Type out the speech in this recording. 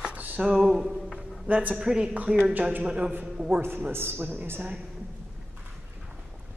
So that's a pretty clear judgment of worthless, wouldn't you say?